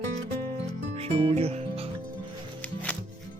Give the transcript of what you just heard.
Fiu jiu.